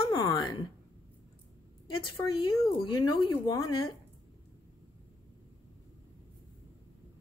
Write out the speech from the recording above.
Come on. It's for you. You know you want it.